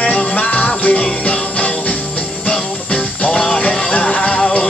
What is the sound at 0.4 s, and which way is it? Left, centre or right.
Music, left.